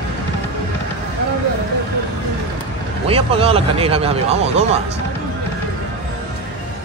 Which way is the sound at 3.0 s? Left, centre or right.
Centre.